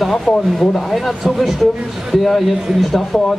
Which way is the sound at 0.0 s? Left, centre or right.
Centre.